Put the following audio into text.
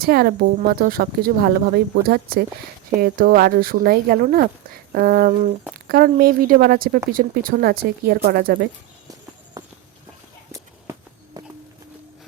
আর বৌমা তো সব কিছু ভালোভাবেই বোঝাচ্ছে, সে তো আর শোনাই গেল না, কারণ মেয়ে ভিডিও বানাচ্ছে, পিছন পিছন আছে, কি আর করা যাবে।